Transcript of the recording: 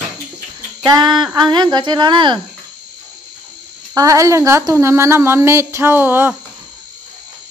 Cha ăn hết cái gì đó nè. À, anh lên cái tu này mà nó mà mẹ trâu.